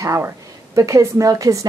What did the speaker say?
Tower, because milk is